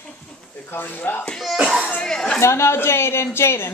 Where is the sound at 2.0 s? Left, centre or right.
Centre.